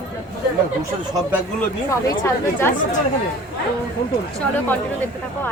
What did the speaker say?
সব ব্যাগগুলো নিয়ে সবই ছাড়লো জাস্ট। তো চলো কন্টিনিউ দেখতে থাকো।